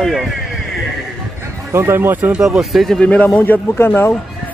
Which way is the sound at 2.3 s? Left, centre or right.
Centre.